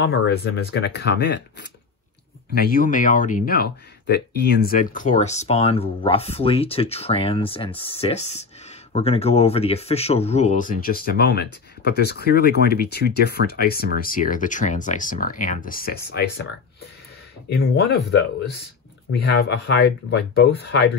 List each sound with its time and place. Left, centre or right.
0.0 s speech: left
17.5 s speech: left